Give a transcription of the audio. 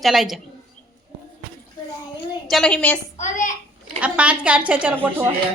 ચલાઈ જા. ચલો હિમેશ, આ પાંચ કાર્ડ છે, ચલો ગોઠવો.